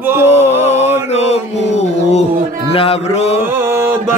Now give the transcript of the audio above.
Πόνο μου να βρω.